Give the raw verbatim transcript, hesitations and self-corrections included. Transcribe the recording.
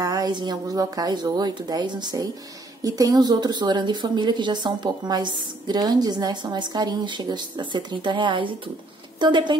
Em alguns locais, oito, dez, não sei. E tem os outros Orando em Família, que já são um pouco mais grandes, né? São mais carinhos, chega a ser trinta reais e tudo. Então, depende.